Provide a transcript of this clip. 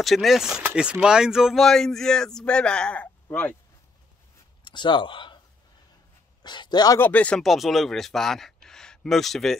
Watching this, it's Minds or Minds, yes, baby. Right. So, I got bits and bobs all over this van. Most of it